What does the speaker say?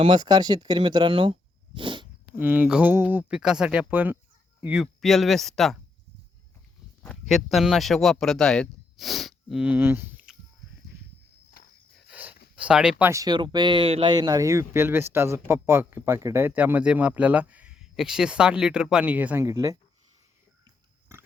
नमस्कार शेतकरी मित्रांनो, गहू पिकासाठी आपण UPL Vesta हे तणनाशक वापरत आहेत. 550 रुपयेला येणार हे UPL वेस्टाचं पाकिट आहे. त्यामध्ये मग आपल्याला 160 लिटर पाणी हे सांगितले.